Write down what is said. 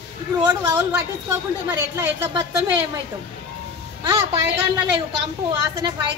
ఇప్పుడు రోడ్డు వాళ్ళు పట్టించుకోకుంటే మరి ఎట్లా బతమే ఏమవుతాం? పాయకాన్లో లేవు, కంపు వాసన.